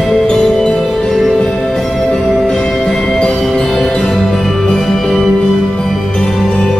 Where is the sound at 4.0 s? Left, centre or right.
Centre.